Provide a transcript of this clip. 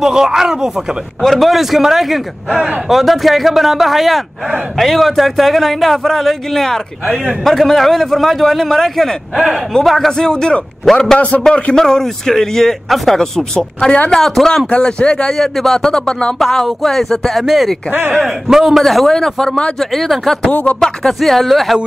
Boqoo carar buu fakaday. War booliska Maraykanka oo dadka ay ka banaanbaxayaan ayagoo taagtaagana indhaha faraha laga gelinaya arkay. Marka madaxweyne Farmaajo waa nin Maraykane, mubax kasii u diro. War baasaboorkii mar horuu iska celiye, afkaaga suubso. Aryaadhaha Turaamka la sheegaye dhibaatada bannaanbaxa uu ku haysata Ameerika, ma uu madaxweyne Farmaajo ciidanka tuugo bax kasii ha loo xawi.